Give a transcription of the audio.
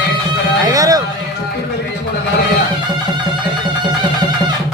అయ్యగారు.